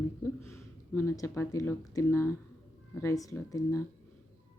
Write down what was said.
మీకు మన చపాతీలో తిన్నా, రైస్లో తిన్నా.